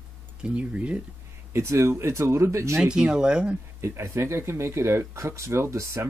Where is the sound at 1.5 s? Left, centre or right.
Right.